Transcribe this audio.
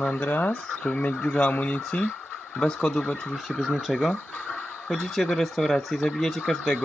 Andreas, żeby mieć dużo amunicji. Bez kodów oczywiście, bez niczego. Wchodzicie do restauracji, zabijacie każdego.